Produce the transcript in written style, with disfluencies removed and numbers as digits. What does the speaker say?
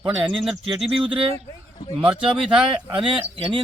પણ એની અંદર ટેટી બી ઉતરે, મરચાં બી થાય અને એની.